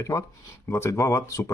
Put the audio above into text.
Вт, 22 Вт Super.